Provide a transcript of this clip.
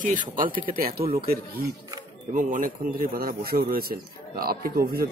সকাল থেকে তো এত লোকের ভিড় এবং অনেকক্ষণ ধরে তারা বসেও রয়েছেন, আপনি কি অভিযোগ?